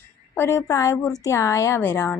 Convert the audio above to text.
ഒരു പ്രായപൂർത്തിയായവരാണ്.